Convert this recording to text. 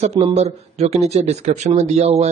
Number जो कि नीचे डिस्क्रिप्शन में दिया हुआ है।